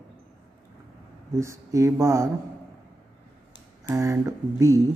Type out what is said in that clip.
This A bar and B.